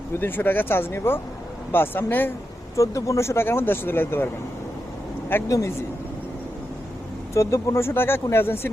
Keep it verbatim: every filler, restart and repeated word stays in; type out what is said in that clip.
দু তিনশো টাকা চার্জ নিব, বাস আপনি চোদ্দো পনেরোশো টাকার মধ্যে দেশে চলে যেতে পারবেন, একদম ইজি। চোদ্দো পনেরোশো টাকা কোনো এজেন্সি।